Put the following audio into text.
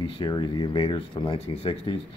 Series, The Invaders from 1960s.